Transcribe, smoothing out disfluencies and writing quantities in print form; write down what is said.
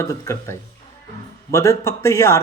मदत करता येईल. मदत फक्त ही.